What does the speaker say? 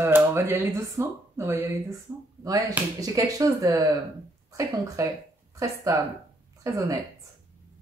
On va y aller doucement, on va y aller doucement. Ouais, j'ai quelque chose de très concret, très stable, très honnête.